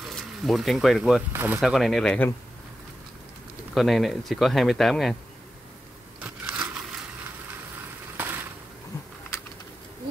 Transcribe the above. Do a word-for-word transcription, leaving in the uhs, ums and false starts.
Bốn cánh quay được luôn. Ủa mà sao con này lại rẻ hơn? Con này lại chỉ có hai mươi tám ngàn.